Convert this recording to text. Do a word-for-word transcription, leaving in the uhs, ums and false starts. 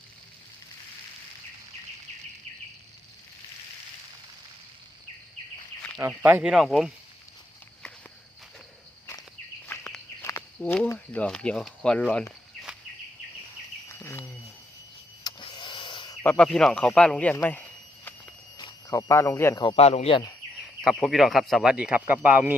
เอาไปพี่น้องผม โอ้ยดอกเดียวควันร้อน อืม ไปไปพี่น้องเขาป้าโรงเรียนไหม เขาป้าโรงเรียนเขาป้าโรงเรียน ครับผมพี่น้องครับสวัสดีครับกับบ่าวมี